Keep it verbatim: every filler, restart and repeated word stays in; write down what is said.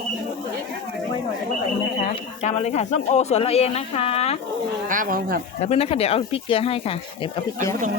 นะคะตามมาเลยค่ะส้มโอสวนเราเองนะคะ ครับผมครับ เดี๋ยวเพิ่งนะคะเดี๋ยวเอาพริกเกลือให้ค่ะเดี๋ยวเอาพริกเกลือให้